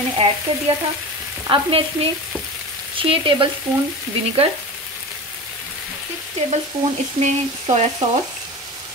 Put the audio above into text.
मैंने ऐड कर दिया था। अब मैं इसमें 6 tablespoon vinegar, 6 tablespoon इसमें सोया सॉस।